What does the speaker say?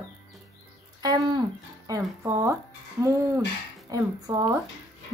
M, M for moon. M for